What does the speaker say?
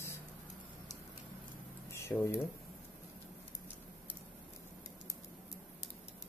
Show you.